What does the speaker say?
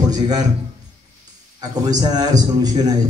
Por llegar a comenzar a dar solución a esto.